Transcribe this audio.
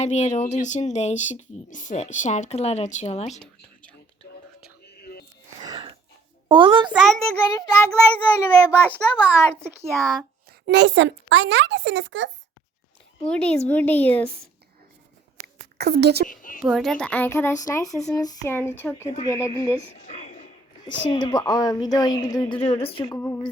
Bir yer olduğu için değişik şarkılar açıyorlar. Oğlum sen de garip şarkılar söylemeye başlama artık ya. Neyse. Ay neredesiniz kız? Buradayız, buradayız. Kız geç. Bu arada arkadaşlar, sesimiz yani çok kötü gelebilir. Şimdi bu videoyu bir durduruyoruz çünkü bu.